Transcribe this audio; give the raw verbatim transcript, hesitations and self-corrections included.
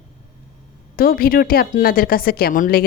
তো ভিডিওটি আপনাদের কাছে কেমন লেগে